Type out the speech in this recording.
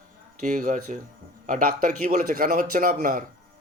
ঠিক আছে। আর ডাক্তার কী বলেছে, কেন হচ্ছে না আপনার?